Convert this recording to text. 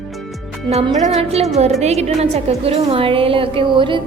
നമ്മുടെ നാട്ടിൽ വെറുതെ കിട്ടുന്ന ചക്കക്കുരു വാഴയിലൊക്കെ ഒരു